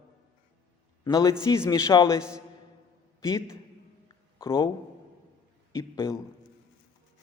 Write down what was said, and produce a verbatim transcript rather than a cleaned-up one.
На лиці змішались піт, кров і пил.